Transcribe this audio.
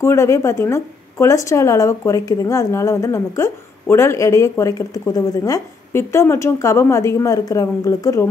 கூடவே பார்த்திங்கன்னா கொலஸ்ட்ரால் அளவை குறைக்குதுங்க. அதனால வந்து நமக்கு உடல் எடையை குறைக்கிறதுக்கு உதவுதுங்க. பித்தம் மற்றும் கபம் அதிகமாக இருக்கிறவங்களுக்கு ரொம்ப